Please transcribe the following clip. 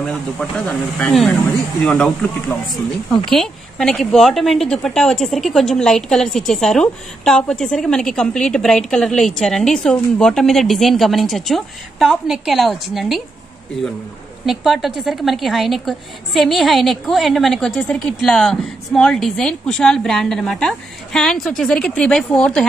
మీద దుపట్టా, దాని మీద ప్యాంట్ మేడం అది. ఇది వన్ అవుట్లుక్ ఇట్లా వస్తుంది. ఓకే, మనకి బాటమ్ అండ్ దుపట్టా వచ్చేసరికి కొంచెం లైట్ కలర్స్ ఇచ్చేసారు. టాప్ వచ్చేసరికి మనకి complete bright colour లో ఇచ్చారండి. సో బాటమ్ మీద డిజైన్ గమనించవచ్చు. టాప్ నెక్ ఎలా వచ్చిందండి? ఇదిగోండి madam. Neck part వచ్చేసరికి మనకి high neck, semi high neck and మనకి వచ్చేసరికి ఇట్లా small design, Kushal brand అనమాట. హ్యాండ్స్ వచ్చేసరికి 3/4.